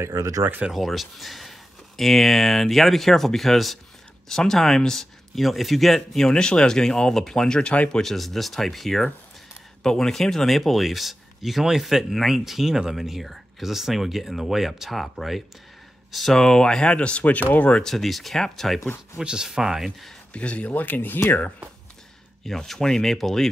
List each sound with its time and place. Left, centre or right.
0.1 s speech: right
0.7 s speech: centre
8.0 s speech: centre; by 17.8 s left
17.8 s speech: centre
19.1 s speech: centre
20.3 s speech: left
22.4 s speech: centre